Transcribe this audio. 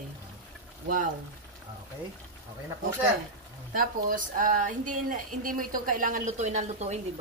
Wow. Okay. Okay na po siya. Tapos, hindi mo ito kailangan lutuin ng lutuin, di ba?